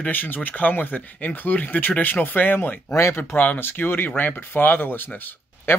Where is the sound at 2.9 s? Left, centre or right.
Left.